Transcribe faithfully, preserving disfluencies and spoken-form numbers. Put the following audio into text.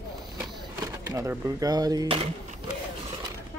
Another Bugatti.